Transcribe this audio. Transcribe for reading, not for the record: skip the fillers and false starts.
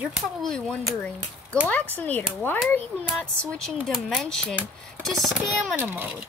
You're probably wondering, Galaxinator, why are you not switching dimension to stamina mode?